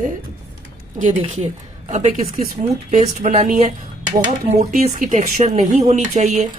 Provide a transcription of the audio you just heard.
ये देखिए, अब एक इसकी स्मूथ पेस्ट बनानी है। बहुत मोटी इसकी टेक्सचर नहीं होनी चाहिए।